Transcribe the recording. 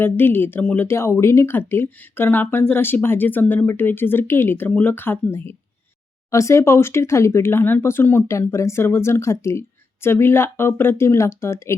दिली तर मुलं ते आवडीने खातील, कारण आपण जर अशी भाजी चंदन बटव्याची जर केली तर मुलं खात नाहीत. असे पौष्टिक थालीपीठ लहानांपासून मोठ्यांपर्यंत सर्वजण खातील, चवीला अप्रतिम लागतात.